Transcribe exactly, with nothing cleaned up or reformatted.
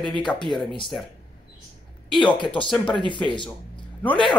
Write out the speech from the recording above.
Devi capire, mister. Io che t'ho sempre difeso, non ero